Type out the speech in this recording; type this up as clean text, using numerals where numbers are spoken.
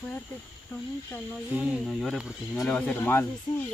Fuerte, Tonita, no llore. Sí, no llore porque si no le va a hacer mal. Sí.